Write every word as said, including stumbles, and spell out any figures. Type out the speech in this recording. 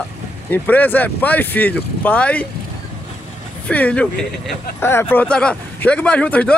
Empresa é pai e filho. Pai, filho. É, pronto, agora. Chega mais juntos os dois.